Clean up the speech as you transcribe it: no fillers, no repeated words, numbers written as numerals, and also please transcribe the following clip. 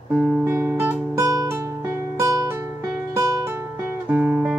(no speech)